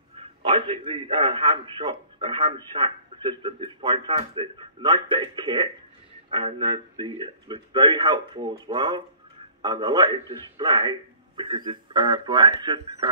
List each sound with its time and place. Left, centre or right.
0.2 s a man's voice: centre